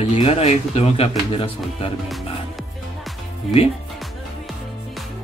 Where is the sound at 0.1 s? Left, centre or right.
Left.